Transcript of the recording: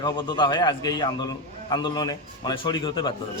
একবদ্ধতা হয়ে আজকে এই আন্দোলনে মানে শরিক হতে বাধ্য হলো।